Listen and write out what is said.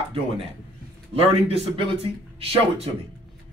Doing that. Learning disability, show it to me.